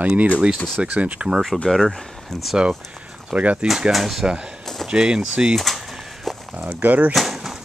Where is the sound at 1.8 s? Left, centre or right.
Centre.